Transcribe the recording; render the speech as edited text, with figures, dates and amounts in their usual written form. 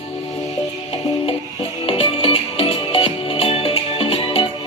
(no speech)